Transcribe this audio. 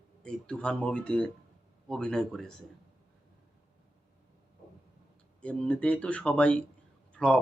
এই তুফান মুভিতে অভিনয় করেছে। এমনিতেই তো সবাই ফ্লপ।